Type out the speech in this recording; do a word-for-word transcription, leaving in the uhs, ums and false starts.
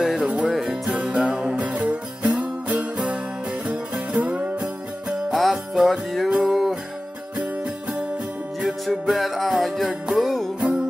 Stayed away too long. I thought you, you too bad are you glue.